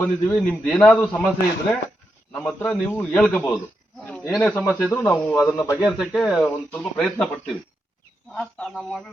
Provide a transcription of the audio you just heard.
ಬಂದಿದ್ದೀವಿ. ನಿಮ್ದು ಏನಾದ್ರೂ ಸಮಸ್ಯೆ ಇದ್ರೆ ನಮ್ಮ ಹತ್ರ ನೀವು ಹೇಳ್ಕೋಬಹುದು. ಏನೇ ಸಮಸ್ಯೆ ಇದ್ರು ನಾವು ಅದನ್ನ ಬಗೆಹರಿಸಕ್ಕೆ ಒಂದ್ ಸ್ವಲ್ಪ ಪ್ರಯತ್ನ ಪಡ್ತೀವಿ. ನಮ್ಮ.